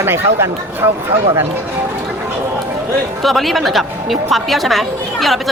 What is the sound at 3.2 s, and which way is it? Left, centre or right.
A woman's voice, centre.